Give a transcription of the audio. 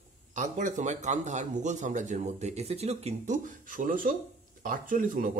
আকবরের সময় কান্দাহার মুঘল সাম্রাজ্যের মধ্যে এসেছিল, কিন্তু 1648।